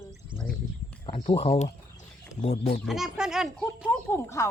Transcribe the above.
ไปปานภูเขา โบสถ์ โบสถ์ อันนี้เพิ่นเอิ้นภูกุ้มข้าว